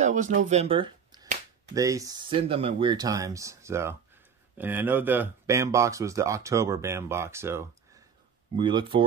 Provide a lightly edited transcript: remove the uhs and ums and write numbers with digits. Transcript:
That was November. They send them at weird times, so. And I know the BAM box was the October BAM box, so we look forward.